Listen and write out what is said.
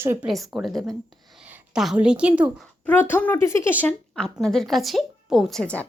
Press করে দেবেন, তাহলেই কিন্তু প্রথম নোটিফিকেশান আপনাদের কাছে পৌঁছে যাবে।